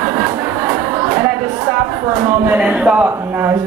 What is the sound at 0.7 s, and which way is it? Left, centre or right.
Chatter, right.